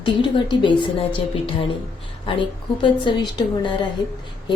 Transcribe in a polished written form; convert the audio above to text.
1.5 वाटी बेसनाच्या पिठाने आणि खूपच चविष्ट होणार आहेत हे.